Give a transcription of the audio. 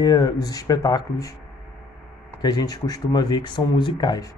os espetáculos que a gente costuma ver que são musicais.